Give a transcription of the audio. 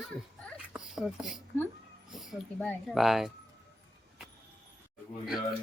Okay, okay, bye. Bye.